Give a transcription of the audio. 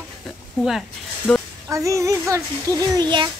हुआ है। दो अभी भी बर्फ गिरी हुई है।